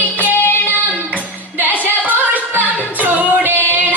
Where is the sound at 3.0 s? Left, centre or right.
Right.